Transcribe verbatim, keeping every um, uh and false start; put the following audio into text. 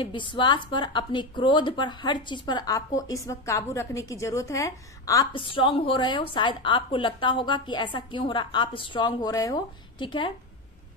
विश्वास पर, अपने क्रोध पर, हर चीज पर आपको इस वक्त काबू रखने की जरूरत है। आप स्ट्रांग हो रहे हो, शायद आपको लगता होगा कि ऐसा क्यों हो रहा, आप स्ट्रांग हो रहे हो, ठीक है।